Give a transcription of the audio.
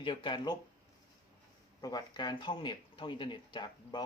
เดียวการลบ ประวัติการท่องเน็ตท่องอินเทอร์เน็ตจาก